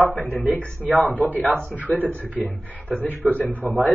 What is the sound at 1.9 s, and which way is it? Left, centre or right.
Speech, left.